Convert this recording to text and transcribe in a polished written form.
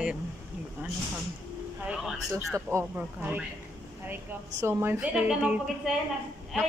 Ano kami? So, stop over kami. So, may free dito.